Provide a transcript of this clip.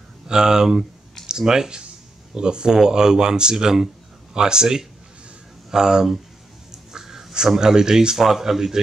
To make, with a 4017 IC, some LEDs, 5 LEDs.